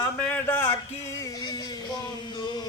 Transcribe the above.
নামে ডাকি। বন্ধু।